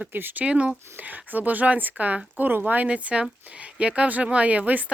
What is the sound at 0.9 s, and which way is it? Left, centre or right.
Speech, right.